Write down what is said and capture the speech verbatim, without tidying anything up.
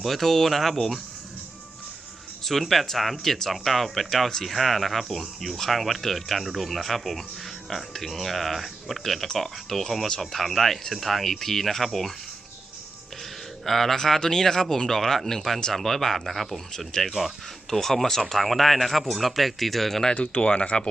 เบอร์โทรนะครับผม ศูนย์ แปด สาม เจ็ด สาม เก้า แปด เก้า สี่ ห้า นะครับผมอยู่ข้างวัดเกิดการอุดมนะครับผม ถึง วัดเกิดแล้วก็โทรเข้ามาสอบถามได้เส้นทางอีกทีนะครับผม ราคาตัวนี้นะครับผมดอกละ หนึ่งพันสามร้อย บาทนะครับผมสนใจก็โทรเข้ามาสอบถามกันได้นะครับผมรับแลกตีเทิร์นกันได้ทุกตัวนะครับผม